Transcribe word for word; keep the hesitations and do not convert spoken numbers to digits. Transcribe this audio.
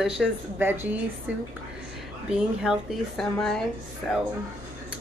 Delicious veggie soup, being healthy semi, so.